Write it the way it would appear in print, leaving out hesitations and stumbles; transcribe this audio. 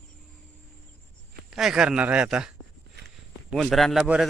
काय करणार आहे आता उंदरांना बरं.